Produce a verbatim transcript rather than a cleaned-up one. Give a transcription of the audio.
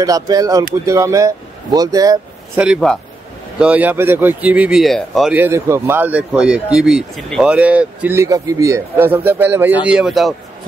Apple और कुछ जगह में बोलते हैं शरीफा। तो यहाँ पे देखो कीवी भी है और ये देखो माल देखो, ये कीवी और ये चिल्ली का कीवी है। तो सबसे पहले भैया जी ये बताओ।